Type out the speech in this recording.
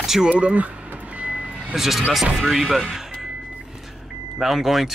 To Odom. It's just a best of three, but now I'm going